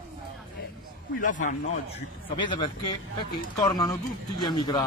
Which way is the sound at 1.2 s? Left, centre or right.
Left.